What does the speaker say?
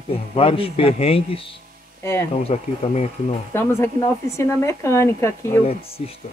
Vários perrengues. É. Estamos aqui também aqui no. Estamos aqui na oficina mecânica aqui. Eletricista.